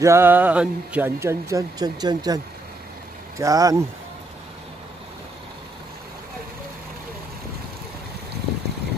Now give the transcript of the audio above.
짠, 짠, 짠, 짠, 짠, 짠, 짠. 짠.